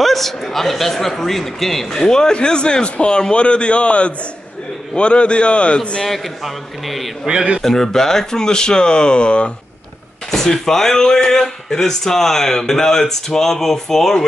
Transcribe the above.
What? I'm the best referee in the game. What? His name's Parm. What are the odds? What are the odds? He's American Parm, I'm Canadian Parm. We gotta do. And we're back from the show. See, finally, it is time. And now it's 12:04.